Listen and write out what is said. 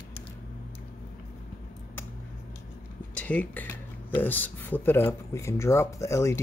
Take this, flip it up, we can drop the LED